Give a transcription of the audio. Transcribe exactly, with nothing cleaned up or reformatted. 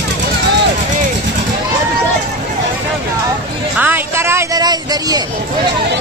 हाँ इधर आ, इधर आ, इधर ही है।